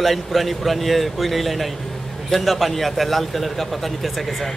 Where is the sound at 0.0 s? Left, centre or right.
Centre.